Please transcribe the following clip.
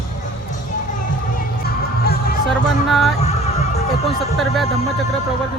सर्वांना 69व्या धम्मचक्र प्रवर्तन.